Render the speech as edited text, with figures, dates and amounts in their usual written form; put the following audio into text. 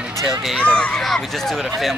We tailgate and we just do it a family.